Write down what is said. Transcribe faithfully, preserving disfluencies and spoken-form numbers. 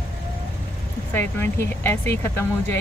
Excitement ही ऐसे ही ख़त्म हो जाए।